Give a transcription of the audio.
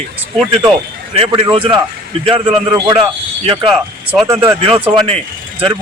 స్ఫూర్తితో రేపటి రోజున విద్యార్థులందరూ కూడా ఈ యొక్క స్వాతంత్ర దినోత్సవాన్ని.